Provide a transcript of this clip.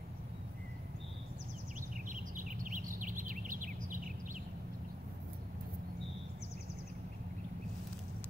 (no speech)